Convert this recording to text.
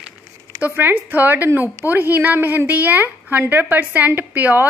तो friends, third Nupur हीना मेहंदी है, 100% pure.